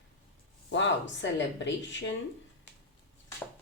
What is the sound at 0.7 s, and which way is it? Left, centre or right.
Speech, left.